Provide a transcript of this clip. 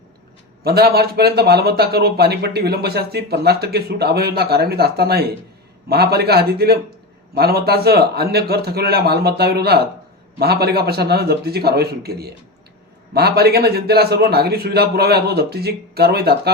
15 मार्चपर्यंत मालमत्ता कर व पाणीपट्टी विलंब शास्ती 50% सूट अभय योजना कार्यान्वित असतानाही महापालिका हद्दीतील मालमत्तांसह अन्य कर थकवलेल्या मालमत्ताविरोधात महापालिका प्रशासनानं जप्तीची कारवाई सुरू केली आहे. महापालिकेनं जनतेला सर्व नागरी सुविधा पुराव्यात व जप्तीची कारवाई तात्काळ.